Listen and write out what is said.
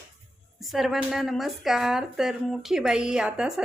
सर्वांना नमस्कार. तर मोठी बाई आता.